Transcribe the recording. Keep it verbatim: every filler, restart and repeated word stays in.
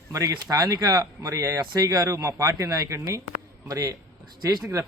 మరి స్థానిక మరి ఎస్ఐ గారు మా పార్టీ నాయకుడిని మరి స్టేషన్కి.